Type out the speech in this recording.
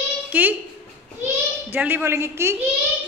की, जल्दी बोलेंगे की।